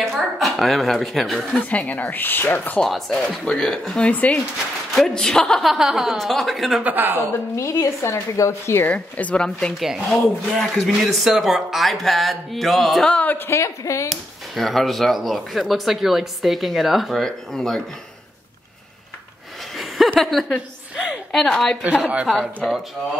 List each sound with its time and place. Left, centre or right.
0.0 s a woman's voice: centre
1.5 s speech: centre
2.8 s speech: centre
4.9 s speech: centre
6.8 s speech: right
7.5 s a woman's voice: left
8.8 s speech: centre
9.8 s speech: centre
13.1 s speech: centre
13.5 s a woman's voice: left
14.5 s speech: centre
20.2 s a woman's voice: centre
22.0 s speech: centre